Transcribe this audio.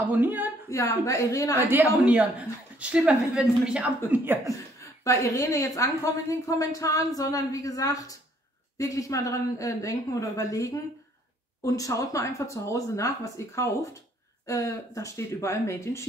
Abonnieren. Ja, bei Irene ankommen. Deabonnieren. Schlimmer wäre, wenn sie mich abonnieren. Bei Irene jetzt ankommen in den Kommentaren, sondern wie gesagt, wirklich mal dran denken oder überlegen und schaut mal einfach zu Hause nach, was ihr kauft. Da steht überall Made in China.